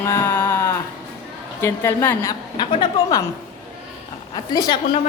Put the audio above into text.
Mga gentleman, ako na po, ma'am. At least ako naman.